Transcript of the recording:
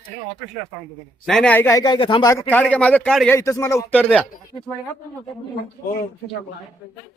ऑफिसला सांगतो तुम्हाला. नाही नाही, ऐका ऐका ऐका, थांबा, कार्ड घ्या, माझं कार्ड घ्या, इथंच मला उत्तर द्या. ऑफिसला या तुम्ही.